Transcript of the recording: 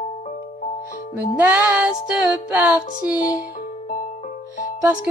Menace de partir parce que.